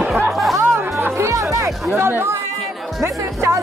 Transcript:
Oh, he up next. So go ahead. This is